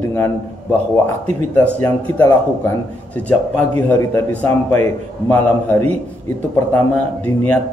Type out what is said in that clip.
Dengan bahwa aktivitas yang kita lakukan sejak pagi hari tadi sampai malam hari itu pertama diniat.